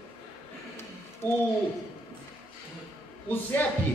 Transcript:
O ZEP.